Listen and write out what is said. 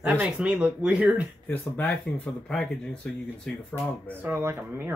That makes me look weird. It's the backing for the packaging so you can see the frog better. Sort of like a mirror.